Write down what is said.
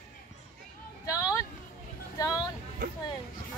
Don't flinch.